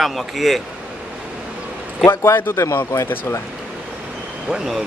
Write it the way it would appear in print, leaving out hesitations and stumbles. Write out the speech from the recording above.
Aquí es. ¿Cuál es tu temor con este solar? Bueno,